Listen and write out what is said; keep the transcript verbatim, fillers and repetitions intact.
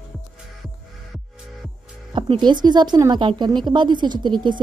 अपने टेस्ट के हिसाब से नमक ऐड करने के बाद इसे अच्छे तरीके से।